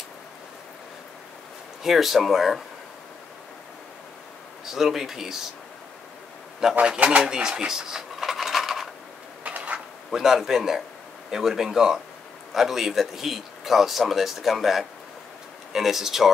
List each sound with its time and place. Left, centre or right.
1.8 s speech: centre
4.7 s speech: centre
6.6 s speech: centre
7.0 s a sound: right; by 8.8 s centre
9.4 s a sound: right
10.1 s speech: centre